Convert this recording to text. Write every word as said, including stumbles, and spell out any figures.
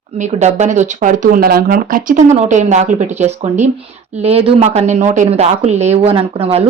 మీకు డబ్బు అనేది వచ్చి పడుతూ ఉండాలనుకున్నప్పుడు ఖచ్చితంగా నూట ఎనిమిది ఆకులు పెట్టి చేసుకోండి. లేదు, మాకు అన్ని నూట ఎనిమిది ఆకులు లేవు అని అనుకున్న వాళ్ళు.